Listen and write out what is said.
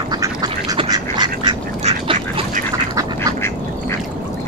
(no speech)